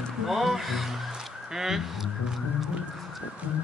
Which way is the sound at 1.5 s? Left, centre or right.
Centre.